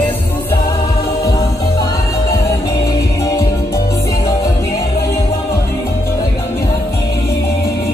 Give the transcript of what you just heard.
Es Tuzantla, parte de mí, si en otra tierra llego a morir, tráiganme aquí.